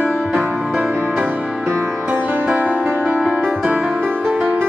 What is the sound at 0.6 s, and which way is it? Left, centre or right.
Music, centre.